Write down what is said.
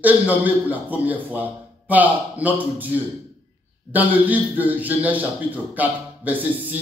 Et nommé pour la première fois par notre Dieu dans le livre de Genèse chapitre 4, verset 6.